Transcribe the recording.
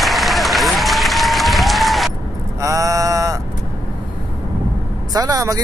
Ayun. Sana maging